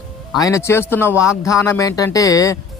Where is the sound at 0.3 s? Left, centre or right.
Centre.